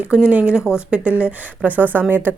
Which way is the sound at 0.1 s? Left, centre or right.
Centre.